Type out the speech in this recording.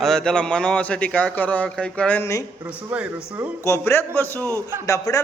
आता त्याला मनवासाठी काय करावं काही कळेल नाही. रसूबाई रसू. कोपऱ्यात बसू, डपड्यात.